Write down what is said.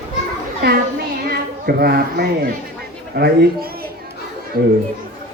กราบแม่ครับ กราบแม่ อะไรอีก เออ